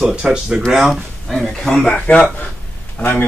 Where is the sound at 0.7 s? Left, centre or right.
Centre.